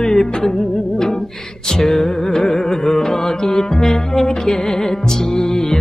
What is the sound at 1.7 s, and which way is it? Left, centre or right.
Music, centre.